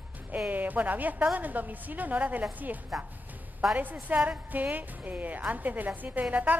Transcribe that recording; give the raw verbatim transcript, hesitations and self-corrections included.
Eh, bueno, había estado en el domicilio en horas de la siesta. Parece ser que eh, antes de las siete de la tarde,